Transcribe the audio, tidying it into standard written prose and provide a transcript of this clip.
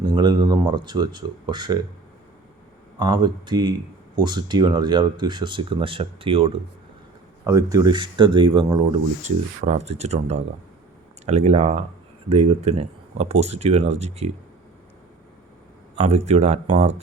നിങ്ങളിൽ നിന്നും മറച്ചു വെച്ചു. പക്ഷേ ആ വ്യക്തി പോസിറ്റീവ് എനർജി, ആ വ്യക്തി വിശ്വസിക്കുന്ന ശക്തിയോട്, ആ വ്യക്തിയുടെ ഇഷ്ട ദൈവങ്ങളോട് വിളിച്ച് പ്രാർത്ഥിച്ചിട്ടുണ്ടാകാം. അല്ലെങ്കിൽ ആ ദൈവത്തിന്, ആ പോസിറ്റീവ് എനർജിക്ക് ആ വ്യക്തിയുടെ ആത്മാർത്ഥ.